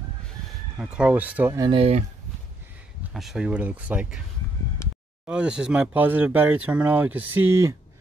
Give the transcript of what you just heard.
My car was still NA. I'll show you what it looks like. Oh, this is my positive battery terminal. You can see.